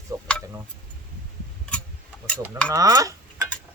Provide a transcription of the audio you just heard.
ส้มจักหน่อย บ่ส้มดอกเนาะ